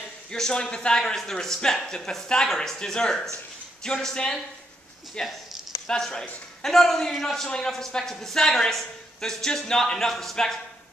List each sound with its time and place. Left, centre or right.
0.3 s a woman's voice: centre